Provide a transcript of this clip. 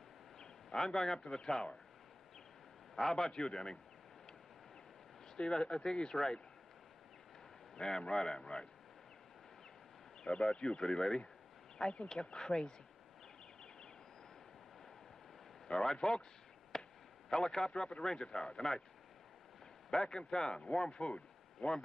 I'm going up to the tower. How about you, Deming? Steve, I think he's right. Damn right I'm right. How about you, pretty lady? I think you're crazy. All right, folks. Helicopter up at the Ranger Tower tonight. Back in town, warm food, warm.